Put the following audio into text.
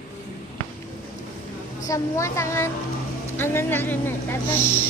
Semua tangan anak-anak.